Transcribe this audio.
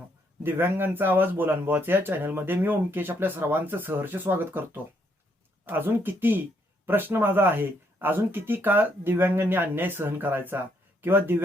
दिव्यांगांचा आवाज बोल अनुभवाचा या चॅनलमध्ये मी ओमकेश आपल्या सर्वांचं सहर्ष स्वागत करतो. अजून किती प्रश्न माझा आहे, अजून किती काळ दिव्यांगांनी अन्याय सहन करायचा किंवा?